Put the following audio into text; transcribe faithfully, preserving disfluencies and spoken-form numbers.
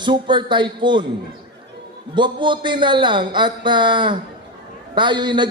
Super Typhoon. Mabuti na lang at ah, tayo'y nag